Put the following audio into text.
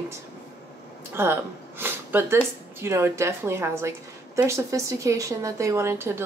But this, you know, it definitely has like their sophistication that they wanted to